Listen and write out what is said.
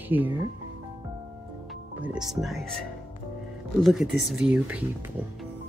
Here, but it's nice. Look at this view, people.